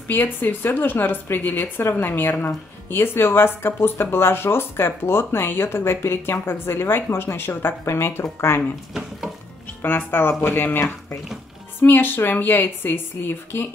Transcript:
Специи, все должно распределиться равномерно. Если у вас капуста была жесткая, плотная, ее тогда перед тем, как заливать, можно еще вот так помять руками, чтобы она стала более мягкой. Смешиваем яйца и сливки.